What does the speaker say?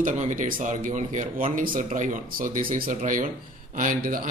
Thermometers are given here. One is a dry one, so this is a dry one, and the